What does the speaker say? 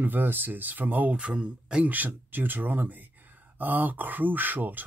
Verses from ancient Deuteronomy are crucial to